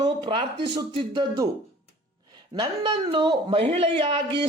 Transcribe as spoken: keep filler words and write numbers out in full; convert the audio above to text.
ಪ್ರಾರ್ಥಿಸುತ್ತಿದ್ದದ್ದು, ನನ್ನನ್ನು ಮಹಿಳೆಯಾಗಿ.